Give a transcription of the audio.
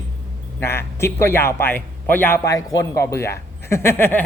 นะคลิปก็ยาวไป พอยาวไปคนก็เบื่อ